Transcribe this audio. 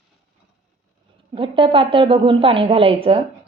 घट्ट पातळ बघून पाणी घालायचं.